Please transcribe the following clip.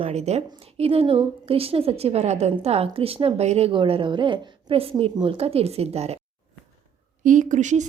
ಮಾಡಿದೆ. ಇದನ್ನು Krishna ಸಚಿವರಾದಂಥ Krishna ಬೈರೇಗೌಡರವರೇ press meet ಮೂಲಕ ತಿಳಿಸಿದ್ದಾರೆ. ಈ ಕೃಷಿ.